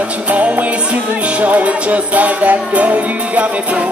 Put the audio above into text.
But you always see the show, and just like that, girl, you got me.